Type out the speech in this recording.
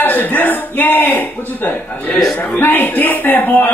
I should diss him? Yeah. What you think? Yeah. Man, diss that boy.